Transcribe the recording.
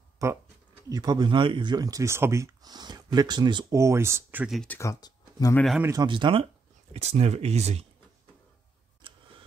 But you probably know if you're into this hobby, Lexan is always tricky to cut. No matter how many times you've done it, it's never easy.